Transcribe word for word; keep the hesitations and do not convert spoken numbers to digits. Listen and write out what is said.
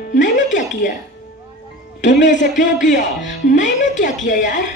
मैंने क्या किया? तुमने ऐसा क्यों किया? मैंने क्या किया यार?